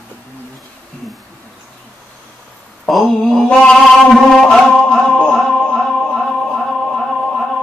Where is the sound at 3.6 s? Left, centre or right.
Centre.